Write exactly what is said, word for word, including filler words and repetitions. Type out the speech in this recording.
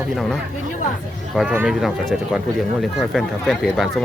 พี่น้องเนาะ ขอให้พ่อแม่พี่น้องเกษตรกรผู้เลี้ยงวัวเลี้ยงควายแฟนคลับแฟนเพจบ้านสม